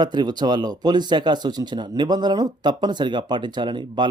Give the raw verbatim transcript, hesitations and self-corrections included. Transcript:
నవరాత్రి ఉత్సవాల్లో పోలీస్ శాఖ సూచించిన నిబంధనలను తప్పనిసరిగా పాటించాలని బాల.